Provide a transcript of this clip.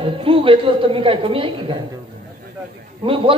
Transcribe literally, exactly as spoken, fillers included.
तू घेतलंस तर मी काय कमी आहे की काय? मी बोल.